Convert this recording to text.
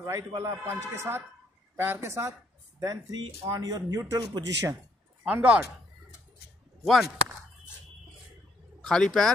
Right वाला पंच के साथ, पैर के साथ, then 3 on your neutral position. On guard. 1, खाली पैर।